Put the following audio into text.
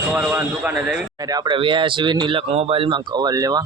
Cover વાળાની દુકાને જવી. ત્યારે આપણે વ્યાસવી નીલક મોબાઈલમાં કવર લેવા.